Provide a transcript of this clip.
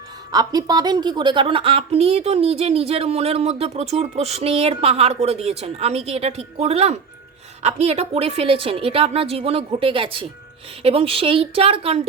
আপনি পাবেন কি করে? কারণ আপনি তো নিজে নিজের মনের মধ্যে প্রচুর প্রশ্নের পাহাড় করে দিয়েছেন। আমি কি এটা ঠিক করলাম? আপনি এটা করে ফেলেছেন, এটা আপনার জীবনে ঘটে গেছে এবং সেইটার।